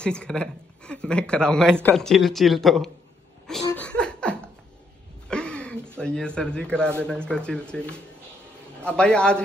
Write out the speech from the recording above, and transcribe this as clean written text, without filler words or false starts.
करा, मैं कराऊंगा इसका चिल चिल तो। सही है सर जी, करा देना इसका चिल चिल। अब भाई आज।